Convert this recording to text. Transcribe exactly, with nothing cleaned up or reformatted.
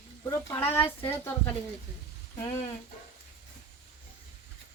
পুরো পাড়া গাছ ছেড়ে তরকারি হয়েছে। হুম।